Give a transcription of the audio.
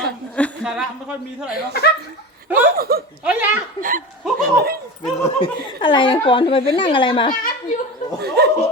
สาระไม่ค่อยมีเท่าไหร่เนาะ เอ้ยยา อะไรนะปอนทำไมไปนั่งอะไรมา